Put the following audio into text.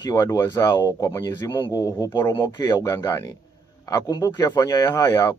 Ikiwa dua zao kwa Mwenyezi Mungu huporomokea ugangani. Akumbuke afanyaye haya.